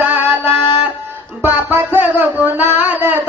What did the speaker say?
झाला बापाच गुणाल.